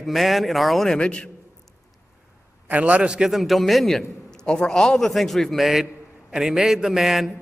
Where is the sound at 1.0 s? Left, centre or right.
Centre.